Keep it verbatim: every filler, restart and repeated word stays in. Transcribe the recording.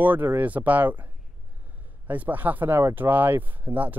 Border is about, it's about half an hour drive in that